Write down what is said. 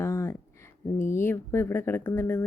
നീ ഇപ്പോൾ ഇവിടെ കിടക്കുന്നുണ്ടെന്ന്.